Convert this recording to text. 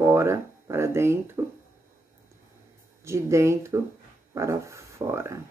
Fora para dentro, de dentro para fora.